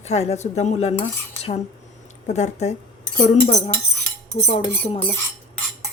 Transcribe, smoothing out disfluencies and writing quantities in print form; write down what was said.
खायलासुद्धा मुलांना छान पदार्थ आहे. करून बघा, खूप आवडेल तुम्हाला.